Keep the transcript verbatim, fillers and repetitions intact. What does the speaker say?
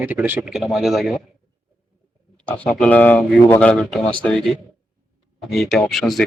मी तिकडे शिफ्ट केला माझ्या जागेवर. असं आपल्याला व्ह्यू बघायला भेटतो मस्तपैकी आणि इथे ऑप्शन्स.